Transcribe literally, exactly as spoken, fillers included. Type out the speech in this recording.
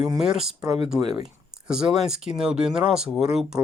Мир справедливий. Зеленський не один раз говорив про.